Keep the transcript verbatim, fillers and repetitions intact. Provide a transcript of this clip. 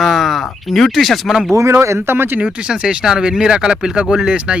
Nutritions, మనం భూమిలో ఎంత మంచి న్యూట్రిషన్స్ వేసినా, నువ్వు ఎన్ని రకాల పిలక గోళీలు వేసినా.